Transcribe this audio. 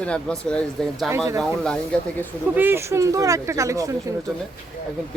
Advance করে দেখেন, জামা, গাউন, লেহেঙ্গা থেকে শুরু করে খুবই সুন্দর একটা কালেকশন কিন্তু। জন্য একদম।